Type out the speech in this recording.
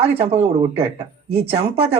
చెంప మీద ఒకటి కొట్టాట. ఈ చెంప.